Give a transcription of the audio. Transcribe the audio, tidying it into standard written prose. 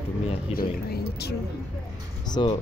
Tumia heroin. Heroin, true. So.